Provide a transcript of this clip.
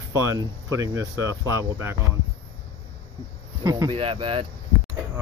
Fun putting this flywheel back on. It won't be that bad.